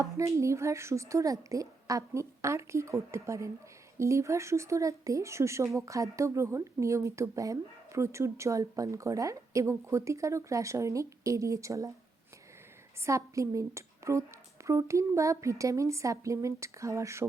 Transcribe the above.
আপনার লিভার সুস্থ রাখতে আপনি আর কি করতে পারেন? লিভার সুস্থ রাখতে সুষম খাদ্য গ্রহণ, নিয়মিত ব্যায়াম, প্রচুর জল পান করা এবং ক্ষতিকারক রাসায়নিক এড়িয়ে চলা। সাপ্লিমেন্ট, প্রোটিন বা ভিটামিন সাপ্লিমেন্ট খাওয়ার সময়।